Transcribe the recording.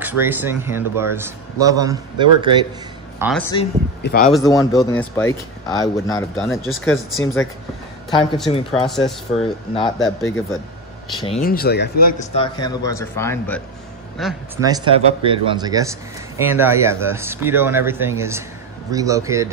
XRacing handlebars, love them. They work great. Honestly, if I was the one building this bike, I would not have done it just because it seems like time-consuming process for not that big of a change. Like, I feel like the stock handlebars are fine, but it's nice to have upgraded ones, I guess. And yeah, the speedo and everything is relocated.